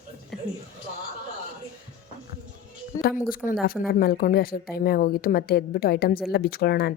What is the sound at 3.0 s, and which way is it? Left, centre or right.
A woman's voice, left.